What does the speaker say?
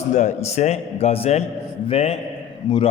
ise gazel ve.